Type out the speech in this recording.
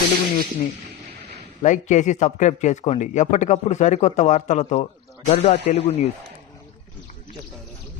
తెలుగు న్యూస్ని లైక్ చేసి సబ్స్క్రైబ్ చేసుకోండి. ఎప్పటికప్పుడు సరికొత్త వార్తలతో గరుడ తెలుగు న్యూస్.